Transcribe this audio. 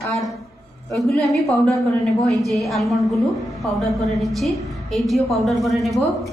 আর ওইগুলো আমি পাউডার করে নেব। এই যে আলমন্ডগুলো পাউডার করে নিচ্ছি, এইটিও পাউডার করে নেব।